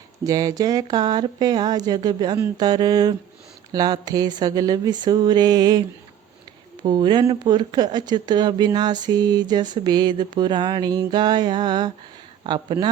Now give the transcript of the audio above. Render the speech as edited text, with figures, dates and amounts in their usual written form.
जय जयकार भया जग अंतर, लाथे सगल विसूरे। पूरन पुरख अचुत अबिनासी, जस वेद पुराणी गाया। अपना।